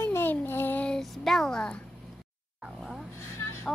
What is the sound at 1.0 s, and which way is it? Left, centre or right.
Speech, centre.